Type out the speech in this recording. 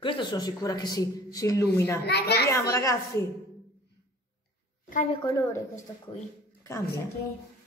Questa sono sicura che si illumina. Ragazzi. Proviamo, ragazzi. Cambia colore questo qui. Cambia? Che...